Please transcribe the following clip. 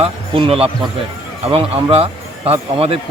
পুণ্য লাভ করবে এবং আমরা আমাদের।